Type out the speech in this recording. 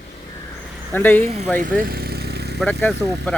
കണ്ടേ ഈ വൈബ് ഇവിടൊക്കെ സൂപ്പറാണ്.